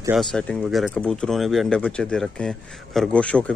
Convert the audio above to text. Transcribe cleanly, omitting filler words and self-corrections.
क्या सेटिंग वगैरह, कबूतरों ने भी अंडे बच्चे दे रखे हैं, खरगोशों के।